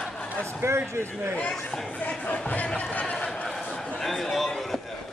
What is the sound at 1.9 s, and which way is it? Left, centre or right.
Speech, left.